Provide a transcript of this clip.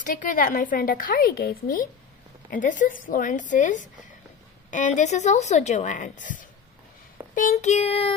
Sticker that my friend Akary gave me. And this is Florence's. And this is also Joanne's. Thank you.